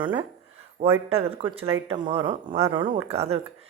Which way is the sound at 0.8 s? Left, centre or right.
Right.